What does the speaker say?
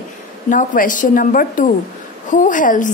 Now question number 2. Who helps